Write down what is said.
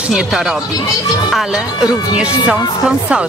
To robi, ale również są sponsorzy.